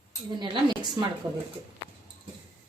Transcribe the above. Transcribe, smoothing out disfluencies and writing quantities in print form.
ಇದನ್ನೆಲ್ಲ ಮಿಕ್ಸ್ ಮಾಡ್ಕೋಬೇಕು.